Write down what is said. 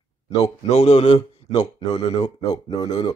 No, no, no, no, no, no, no, no, no, no, no, no.